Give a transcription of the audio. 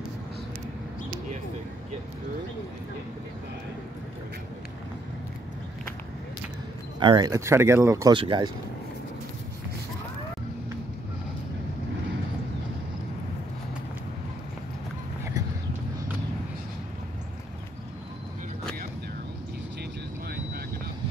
He has to get through and get to the side. All right, let's try to get a little closer, guys. Better hurry up there. Oh, he's changing his mind, backing up.